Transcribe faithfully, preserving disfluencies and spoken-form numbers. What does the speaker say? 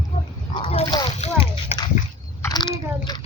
เจอบอกด้วย ไม่ได้เดิน